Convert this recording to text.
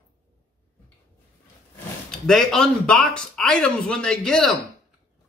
They unbox items when they get them.